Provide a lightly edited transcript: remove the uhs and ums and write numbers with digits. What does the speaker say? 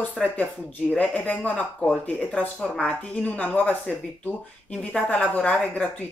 Costretti a fuggire e vengono accolti e trasformati in una nuova servitù invitata a lavorare gratuitamente.